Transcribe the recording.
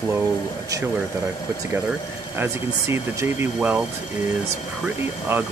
Flow chiller that I've put together. As you can see, the JB Weld is pretty ugly.